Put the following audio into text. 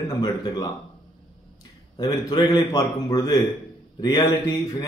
நம்ம எடுத்துக்கலாம். அதேமாதிரி துறைகளை பார்க்கும் பொழுது ரியாலிட்டி,